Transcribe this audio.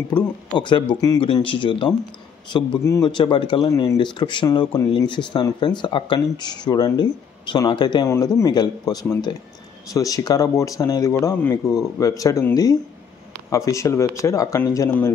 ఇప్పుడు ఒకసారి బుకింగ్ గురించి చూద్దాం. సో బుకింగ్ వచ్చేపాటికల్లా నేను డిస్క్రిప్షన్లో కొన్ని లింక్స్ ఇస్తాను ఫ్రెండ్స్, అక్కడి నుంచి చూడండి. సో నాకైతే ఏముండదు, మీకు హెల్ప్ కోసం అంతే. సో షికారా బోట్స్ అనేది కూడా మీకు వెబ్సైట్ ఉంది, అఫీషియల్ వెబ్సైట్, అక్కడి నుంచి మీరు.